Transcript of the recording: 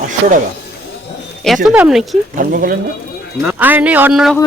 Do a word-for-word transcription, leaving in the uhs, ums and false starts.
পাঁচশো টাকা। এত দাম নাকি? থার্মোকলের না? আর নেই অন্যরকম।